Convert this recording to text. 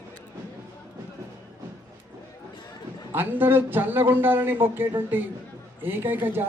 అందరూ చల్లగుండాలని మొక్కేటువంటి ఏకైక.